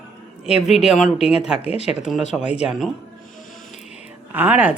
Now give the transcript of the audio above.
Everyday আমার রুটিনে থাকে, সেটা তোমরা সবাই জানো। আর আজ